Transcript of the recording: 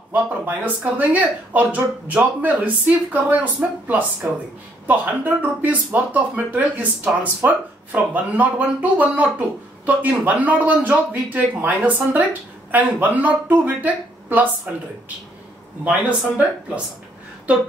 वहां पर माइनस कर देंगे और जो जॉब में रिसीव कर रहे हैं उसमें प्लस कर देंगे। तो 100 rupees worth of material is transferred from 101 to 102। तो in 101 job we take minus 100 and in 102 we take plus 100, minus 100 plus 100। तो।